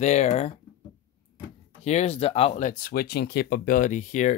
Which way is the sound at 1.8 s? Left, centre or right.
Left.